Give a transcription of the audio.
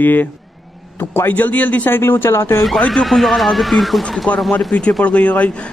तो गाइस जल्दी जल्दी साइकिल को चलाते हैं। गाइस देखो यार आगे तीन पुलिस की कार हमारे पीछे पड़ गई है गाइस।